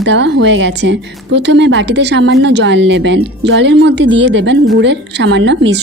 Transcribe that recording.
দেওয়া হয়ে গেছে। প্রথমে বাটিতে সামান্য জল নেবেন, জলের মধ্যে দিয়ে দেবেন গুড়ের সামান্য মিশ্রণ।